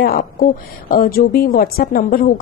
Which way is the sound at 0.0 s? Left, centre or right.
Left.